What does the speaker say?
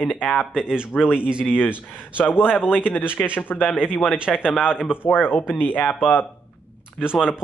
An app that is really easy to use. So I will have a link in the description for them if you want to check them out. And before I open the app up, just want to pull